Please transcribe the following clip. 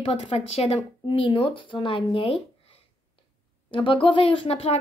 Potrwać 7 minut co najmniej. No bo głowę już